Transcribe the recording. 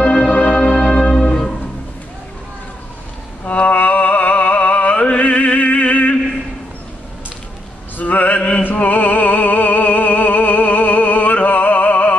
Ahi, sventura.